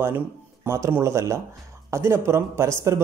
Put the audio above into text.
മാത്രമുള്ളതല്ല, അതിനപ്പുറം പരസ്പര.